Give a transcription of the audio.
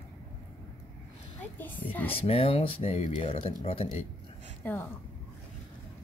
What is If it smells, then it will be a rotten, rotten egg. No.